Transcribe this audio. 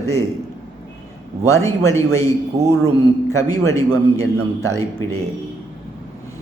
வரி வடிவை கூறும் கவி வடிவம் என்னும் தலைப்பிலே.